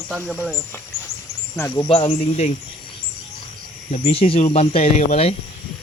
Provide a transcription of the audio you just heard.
Tan ka balay, oh. Naguba ang dingding. Nabisi sa bantay ni ka balay.